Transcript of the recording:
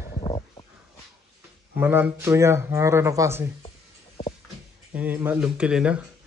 Menantunya renovasi. Ini maklum kalian ya.